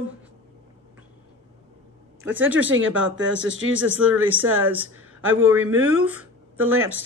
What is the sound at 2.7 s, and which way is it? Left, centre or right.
A man's voice, right.